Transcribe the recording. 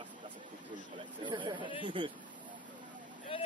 That's a cool collection.